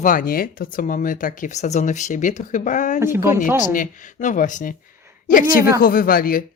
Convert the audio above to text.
To, co mamy takie wsadzone w siebie, to chyba Taki niekoniecznie. Bon ton. No właśnie. Jak cię No nie, no. wychowywali?